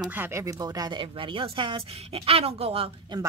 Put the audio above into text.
Don't have every bow tie that everybody else has, and I don't go out and buy.